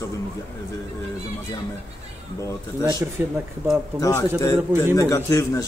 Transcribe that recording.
wymawiamy, bo te też, najpierw jednak chyba pomyśleć, a dopiero później te negatywne.